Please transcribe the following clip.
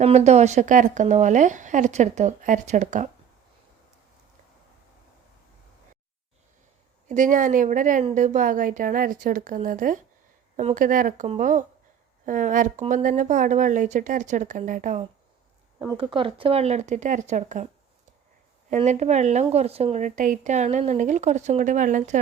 നമ്മൾ ദോശയൊക്കെ അരക്കുന്ന പോലെ അരച്ചെടുക്കാം. ഇത് ഞാനിവിടെ രണ്ട് ഭാഗമായിട്ടാണ് അരച്ചെടുക്കുന്നത്. നമുക്കിത് അരക്കുമ്പം തന്നെ പാട് വെള്ളം ഒഴിച്ചിട്ട് അരച്ചെടുക്കണ്ട കേട്ടോ. നമുക്ക് കുറച്ച് വെള്ളം എടുത്തിട്ട് അരച്ചെടുക്കാം. എന്നിട്ട് വെള്ളം കുറച്ചും കൂടി ടൈറ്റ് ആണെന്നുണ്ടെങ്കിൽ കുറച്ചും കൂടി വെള്ളം.